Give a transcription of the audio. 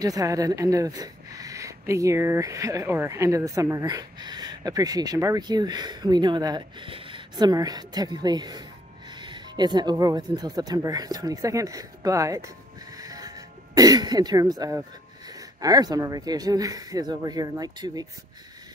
Just had an end of the year or end of the summer appreciation barbecue. We know that summer technically isn't over with until September 22nd, but in terms of our summer vacation is over here in like 2 weeks.